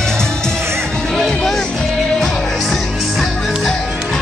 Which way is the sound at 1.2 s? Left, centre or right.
Centre.